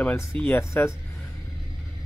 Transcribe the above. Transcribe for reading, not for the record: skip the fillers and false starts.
CSS.